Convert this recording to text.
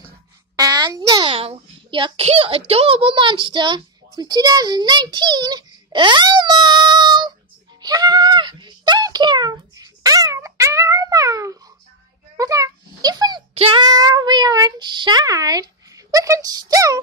And now, your cute, adorable monster from 2019, Elmo! Yeah, thank you. I'm Elmo. But even though we are inside, we can still